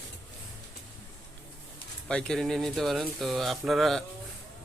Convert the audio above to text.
পাইকারি নিয়ে নিতে পারেন। তো আপনারা।